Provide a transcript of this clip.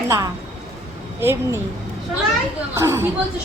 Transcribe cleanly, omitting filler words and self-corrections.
না, এমনি। কি বলছো?